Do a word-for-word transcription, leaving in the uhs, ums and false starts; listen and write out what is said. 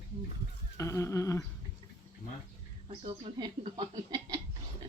อ่าๆๆ มา เอาตัวมันแห้งก่อน.